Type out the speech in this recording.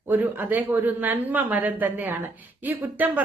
അദ്ദേഹം ഒരു നന്മ മരം തന്നെയാണ്. ഈ കുറ്റം.